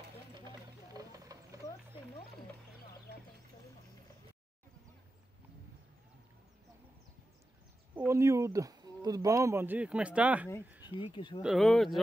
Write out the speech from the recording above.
Ô Nildo, tudo bom? Bom dia, como é que está? Bem, chique, sua.